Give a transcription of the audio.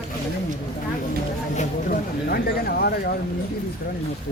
అంటే కానీ ఆడ కాదు, మీ ఇంటికి తీసుకురా, నేను వస్తాను.